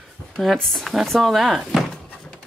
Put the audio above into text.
That's all that.